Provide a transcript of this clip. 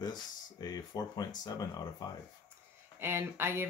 This a 4.7 out of 5. And I gave